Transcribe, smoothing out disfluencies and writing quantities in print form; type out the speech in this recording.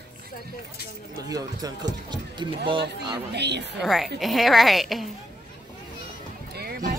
But he over there telling coach, give me the ball, I run. Right. Right.